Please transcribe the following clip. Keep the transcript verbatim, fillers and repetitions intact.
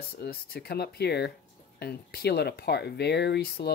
Is to come up here and peel it apart very slowly.